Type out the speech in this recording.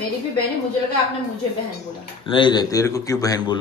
मेरी भी बहन है, मुझे लगा आपने मुझे बहन बोला। नहीं रे, तेरे को क्यों बहन बोलूं?